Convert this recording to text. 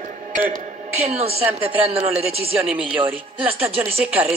Che non sempre prendono le decisioni migliori. La stagione secca ha reso